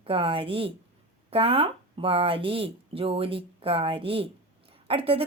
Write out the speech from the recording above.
കാരി. Calm Valley ജോലിക്കാരി. അടുത്തത്.